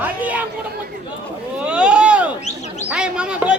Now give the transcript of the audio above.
அது என் குடும்பம். ஓ, ஹாய் மாமா.